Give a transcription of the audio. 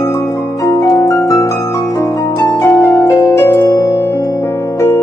(no speech)